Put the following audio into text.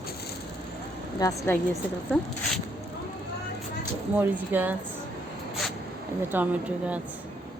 গাছ লাগিয়েছে কত, মরিচ গাছ, এই যে টমেটো গাছ।